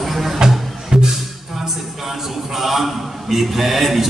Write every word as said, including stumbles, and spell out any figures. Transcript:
การศึกการสงครามมีแพ้มี